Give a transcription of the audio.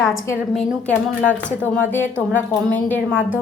আজকের মেনু কেমন লাগছে তোমাদের, তোমরা কমেন্টের মাধ্যমে।